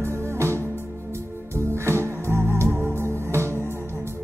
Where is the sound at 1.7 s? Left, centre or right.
Right.